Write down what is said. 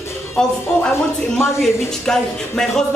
Of, oh, I want to marry a rich guy, my husband.